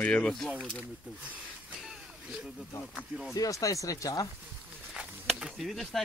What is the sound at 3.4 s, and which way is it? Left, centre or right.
Speech, left.